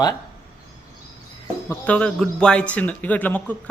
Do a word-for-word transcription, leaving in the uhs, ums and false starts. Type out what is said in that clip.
మొత్తం good bye ఇచ్చిండు. ఇగో ఇట్లా మొక్కు.